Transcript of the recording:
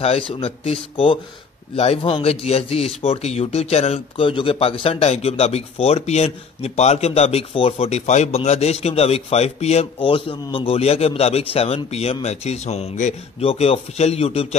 28, 29 को लाइव होंगे GSG sport के यूट्यूब चैनल को, जो कि पाकिस्तान टाइम के मुताबिक 4 PM, Nepal के मुताबिक 4:45, बांग्लादेश के मुताबिक 5 PM और मंगोलिया के मुताबिक 7 PM matches होंगे, जो कि ऑफिशियल यूट्यूब।